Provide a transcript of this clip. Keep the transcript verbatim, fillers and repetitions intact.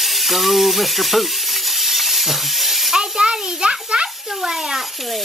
Go, Mister Poop. Hey, Daddy, that, that's the way actually.